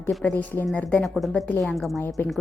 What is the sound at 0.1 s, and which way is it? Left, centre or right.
Speech, centre.